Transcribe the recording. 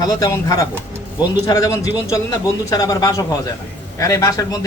ভালো তেমন খারাপও। বন্ধু ছাড়া যেমন জীবন চলে না, বন্ধু ছাড়া আবার বাসও খাওয়া যায় না। আর এই বাসের মধ্যে।